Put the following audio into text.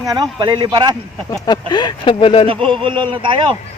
Ano, paliliparan. Bulol. Nabubulol na tayo.